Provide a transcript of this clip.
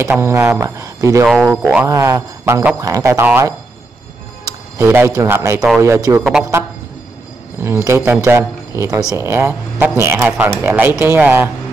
Trong video của băng gốc hãng tay to ấy. Thì đây trường hợp này tôi chưa có bóc tách cái tem trên, thì tôi sẽ tách nhẹ hai phần để lấy cái.